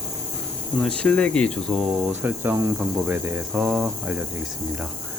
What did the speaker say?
오늘 실내기 주소 설정 방법에 대해서 알려드리겠습니다.